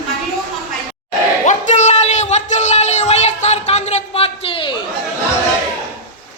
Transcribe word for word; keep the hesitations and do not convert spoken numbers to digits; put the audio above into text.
వర్ధిల్లాలి, వర్ధిల్లాలి వైఎస్ఆర్ కాంగ్రెస్ పార్టీ.